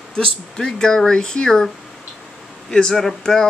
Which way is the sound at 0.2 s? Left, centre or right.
Centre.